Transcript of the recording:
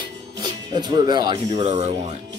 That's Weird Al. I can do whatever I want.